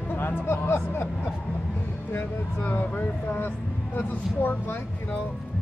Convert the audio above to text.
That's awesome. Yeah, that's very fast. That's a sport bike, you know.